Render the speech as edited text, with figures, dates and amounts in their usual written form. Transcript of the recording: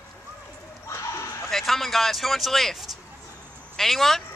Okay, come on guys, who wants a lift? Anyone?